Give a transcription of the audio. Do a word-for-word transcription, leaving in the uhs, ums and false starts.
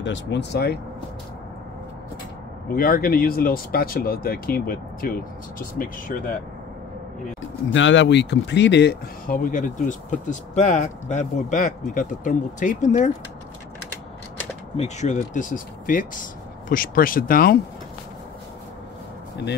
There's one side. We are gonna use a little spatula that came with too. So just make sure that it is. Now that we complete it, all we gotta do is put this back, bad boy back. We got the thermal tape in there. Make sure that this is fixed. Push, press it down. And then